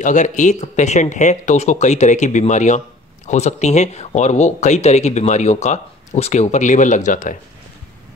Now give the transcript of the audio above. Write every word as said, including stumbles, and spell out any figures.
अगर एक पेशेंट है तो उसको कई तरह की बीमारियां हो सकती हैं और वो कई तरह की बीमारियों का उसके ऊपर लेबल लग जाता है।